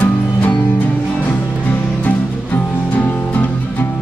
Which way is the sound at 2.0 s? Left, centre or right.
Left.